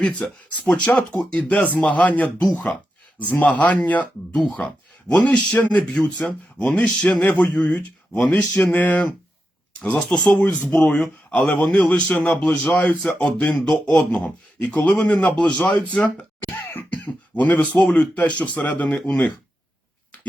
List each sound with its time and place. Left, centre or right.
0.0 s speech: centre
4.4 s speech: centre
9.9 s speech: centre
10.4 s speech: centre
11.0 s speech: centre
11.4 s speech: centre
16.4 s throat clearing: left
17.9 s speech: centre